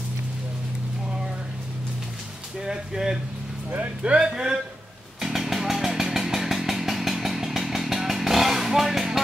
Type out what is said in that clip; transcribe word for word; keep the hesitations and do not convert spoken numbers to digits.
More. Okay, that's good. Good? Good. Good. Point.